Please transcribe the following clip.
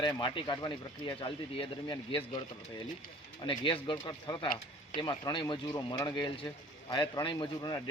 માટી કાઢવાની પ્રક્રિયા ચાલતી હતી એ દરમિયાન ગેસ ગળતર થયેલી અને ગેસ ગળતર થતાં તેમાં ત્રણેય મજૂરો મરણ ગયેલ છે. આ ત્રણેય મજૂરોના